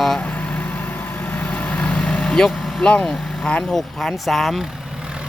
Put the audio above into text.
ยกล่องผาน6ผาน3